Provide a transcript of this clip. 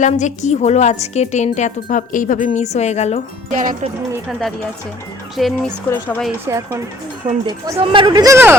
যে কি হলো আজকে, ট্রেনটা এত ভাব এইভাবে মিস হয়ে গেল। আর একটা ঢুনি এখানে দাঁড়িয়ে আছে, ট্রেন মিস করে সবাই এসে এখন ফোন দেখছে। প্রথমবার উঠেছো তো?